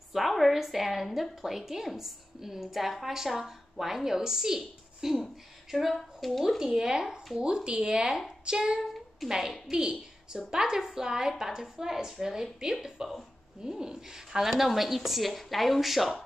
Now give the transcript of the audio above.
Flowers and play games. 在花上玩游戏。说说蝴蝶，蝴蝶真美丽。So butterfly, butterfly is really beautiful. 好了，那我们一起来用手。